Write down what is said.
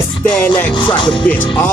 Stand that cracker bitch.